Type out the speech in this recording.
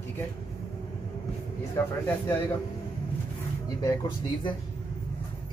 ठीक है। ये इसका फ्रंट ऐसे आएगा, ये बैक और स्लीव्स है।